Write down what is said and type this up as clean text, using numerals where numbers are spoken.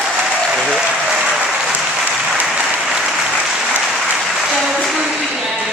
So.